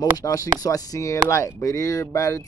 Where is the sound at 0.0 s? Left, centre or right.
Left.